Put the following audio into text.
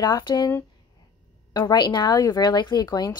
Often, or right now, you're very likely going